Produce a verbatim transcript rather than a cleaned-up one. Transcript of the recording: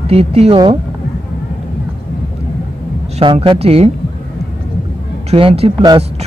তৃতীয় সংখ্যাটি twenty plus.